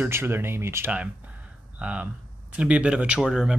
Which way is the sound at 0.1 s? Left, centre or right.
Right.